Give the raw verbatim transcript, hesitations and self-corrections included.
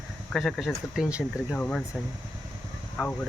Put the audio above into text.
कशा कशाचं टेन्शन तर घ्यावं माणसाने, अवघड.